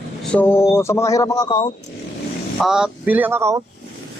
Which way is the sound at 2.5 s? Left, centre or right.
Centre.